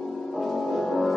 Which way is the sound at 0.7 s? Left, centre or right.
Centre.